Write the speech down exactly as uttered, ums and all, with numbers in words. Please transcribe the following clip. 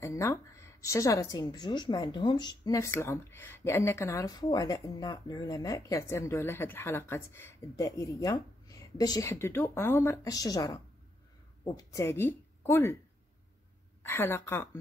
ان الشجرتين بجوج ما عندهمش نفس العمر، لأن كنعرفوا على ان العلماء كيعتمدوا على هاد الحلقات الدائريه باش يحددوا عمر الشجرة، وبالتالي كل حلقة.